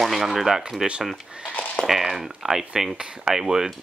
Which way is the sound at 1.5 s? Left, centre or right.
Left.